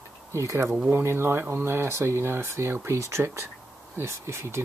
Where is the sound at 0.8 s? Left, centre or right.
Right.